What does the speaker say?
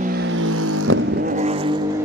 (no speech)